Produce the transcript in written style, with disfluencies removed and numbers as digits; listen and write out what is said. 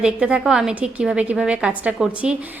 দেখতে থাকো আমি ঠিক কিভাবে কিভাবে কাজটা করছি।